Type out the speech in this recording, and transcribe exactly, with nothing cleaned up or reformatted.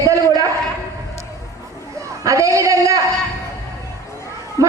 పెద్దలు కూడా. అదేవిధంగా.